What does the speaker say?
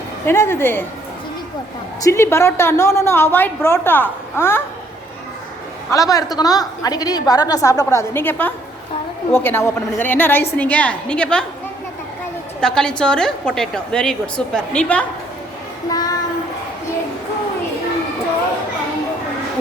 என்னது இது? Chilli parotta. Chilli parotta. No, no, no, avoid parotta. அளவாக எடுத்துக்கணும். அடிக்கடி பரோட்டா சாப்பிடக்கூடாது. நீங்கள் எப்பா? ஓகே, நான் ஓப்பன் பண்ணி தரேன். என்ன ரைஸ் நீங்கள்? நீங்கள் எப்பா? தக்காளி. தக்காளி சோறு, potato. Very good, super. நீப்பா? நான் எக்கும் சோறு குழம்பு.